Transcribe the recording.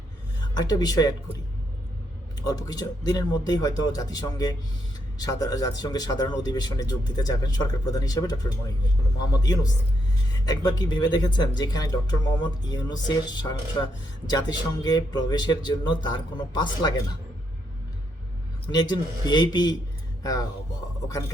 আরেকটা বিষয় অ্যাড করি, অল্প কিছু দিনের মধ্যেই হয়তো জাতিসংঘের সাধারণ অধিবেশনে যোগ দিতে যাবেন সরকার প্রধান হিসেবে ডক্টর মোহাম্মদ ইউনূস। একবার কি ভেবে দেখেছেন যেখানে ডক্টর মোহাম্মদ ইউনূসের জাতিসংঘে প্রবেশের জন্য তার কোনো পাস লাগে না, উনি একজন ভিআইপি ওখানকার।